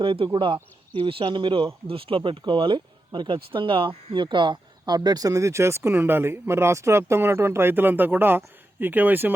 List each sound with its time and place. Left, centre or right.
0.0 s speech: right